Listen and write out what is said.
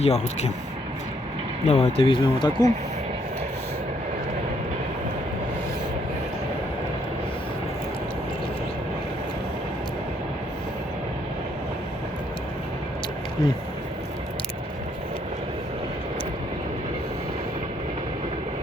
Ягодки. Давайте візьмемо таку.